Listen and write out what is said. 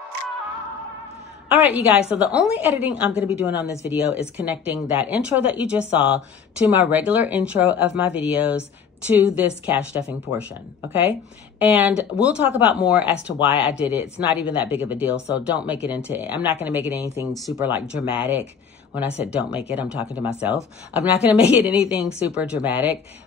All right, you guys, so the only editing I'm going to be doing on this video is connecting that intro that you just saw to my regular intro of my videos to this cash stuffing portion, okay? And we'll talk about more as to why I did it. It's not even that big of a deal, so don't make it into, I'm not going to make it anything super like dramatic. When I said don't make it, I'm talking to myself. I'm not going to make it anything super dramatic.